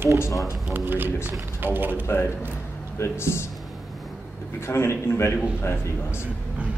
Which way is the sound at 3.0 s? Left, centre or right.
Left.